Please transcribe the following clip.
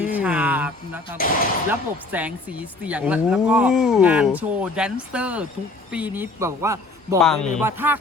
ฉากนะครับ ระบบแสงสีเสียงแล้วก็งานโชว์แดนเซอร์ทุกปีนี้บอกว่าบอกได้เลยว่าถ้า